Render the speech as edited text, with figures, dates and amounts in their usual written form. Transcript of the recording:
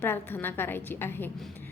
प्रार्थना करायची आहे.